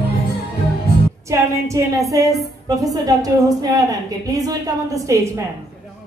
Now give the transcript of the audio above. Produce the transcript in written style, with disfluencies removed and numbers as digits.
Chairman TMSS Professor Doctor Hosne Ara ম্যামকে। Please welcome on the stage, ma'am.